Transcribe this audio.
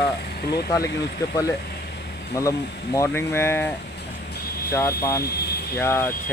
Slow था, लेकिन उसके पहले मतलब मॉर्निंग में 4-5 या 6।